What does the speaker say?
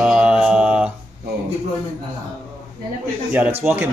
Deployment na lang. Yeah, let's walk in.